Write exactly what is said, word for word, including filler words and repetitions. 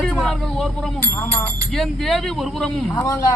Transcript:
ஓர்புறமும் ஆமா. என் தேவி ஒருபுறமும். ஆமாங்க.